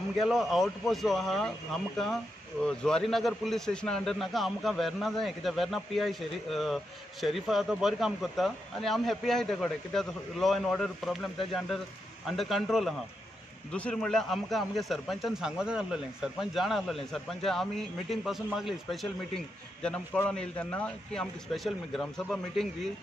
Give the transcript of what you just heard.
आमगेलो आवटपोस्ट जो आहा आमकां जुवारीनगर पुलीस स्टेशना अंडर नाका, आमकां वेर्ना जाय, कित्याक वेर्ना PI Sharifa तो बरें काम करता आनी आमी हॅप्पी आहाय ते कडेन, कित्याक law and order problem तेजे अंडर कंट्रोल आहा. दुसरें म्हणल्यार आमकां आमगे सरपंचान सांगो जाय आसलेलें, सरपंच जाणा आसलेलें. सरपंचा आमी मिटींग पासून मागली, स्पेशल मिटींग जेन्ना आमकां कळोन येयलें तेन्ना की आमकां स्पेशल ग्रामसभा मिटींग दी.